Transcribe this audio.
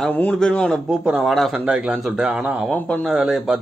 நாங்கள் 3 பேருமே அவனை கூப்பிட்றோம், வாடா ஃப்ரெண்ட் ஆகிக்கலாம்னு சொல்லிட்டு. ஆனால் அவன் பண்ண வேலையை பார்த்து.